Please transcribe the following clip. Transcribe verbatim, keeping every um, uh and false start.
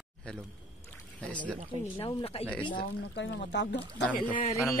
Hello. Naisda. Uy, nilawom na kayo. Naisda. Lawom na kayo matagak. Aram to. Aram.